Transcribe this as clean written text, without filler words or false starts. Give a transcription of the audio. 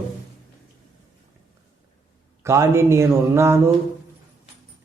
కానీ నేనున్నాను.